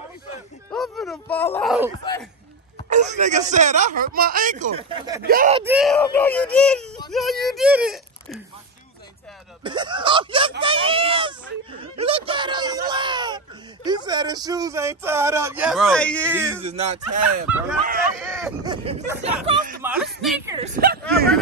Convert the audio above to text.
I'm finna fall out. This nigga said I hurt my ankle. God damn, no you didn't. No you didn't. My shoes ain't tied up. Oh, yes they is. Look at him, he lied. He said his shoes ain't tied up. Yes, bro, they is. These is not tied, bro. Yes, they is. I cost them out of sneakers.